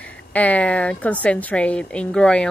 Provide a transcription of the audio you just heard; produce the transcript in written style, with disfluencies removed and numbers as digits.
and concentrate in growing.